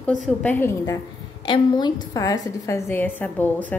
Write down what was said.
Ficou super linda. É muito fácil de fazer essa bolsa.